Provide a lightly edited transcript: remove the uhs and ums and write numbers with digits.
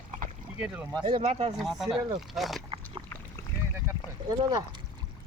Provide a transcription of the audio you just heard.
কি কেটে মাছ? এই যে মাথা ছিল। এটা কাটতে। এ না।